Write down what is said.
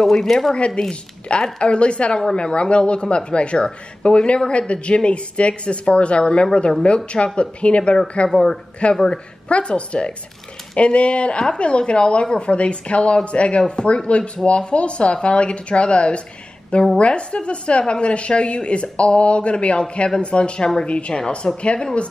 But we've never had these, or at least I don't remember. I'm going to look them up to make sure. But we've never had the Jimmy Sticks as far as I remember. They're milk chocolate peanut butter covered pretzel sticks. And then I've been looking all over for these Kellogg's Eggo Froot Loops waffles, so I finally get to try those. The rest of the stuff I'm going to show you is all going to be on Kevin's Lunchtime Review channel. So Kevin was